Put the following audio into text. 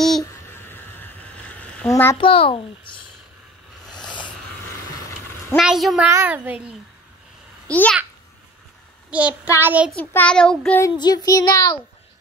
Uma ponte. Mais uma árvore. Yeah! Prepare-se para o grande final.